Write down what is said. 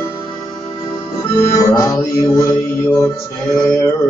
Rally away your terror.